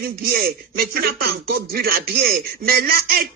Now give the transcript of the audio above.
Une bière, mais tu n'as pas encore bu la bière. Mais là, elle